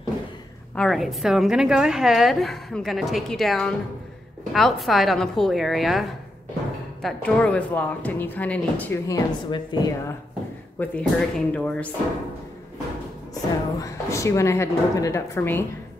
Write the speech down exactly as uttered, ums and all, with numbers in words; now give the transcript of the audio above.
All right, so I'm gonna go ahead. I'm gonna take you down outside on the pool area. That door was locked and you kinda need two hands with the, uh, with the hurricane doors. So she went ahead and opened it up for me.